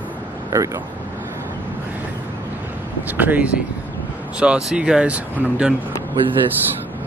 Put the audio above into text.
There we go. It's crazy. So I'll see you guys when I'm done with this.